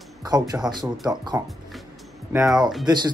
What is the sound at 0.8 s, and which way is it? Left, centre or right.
Speech, centre.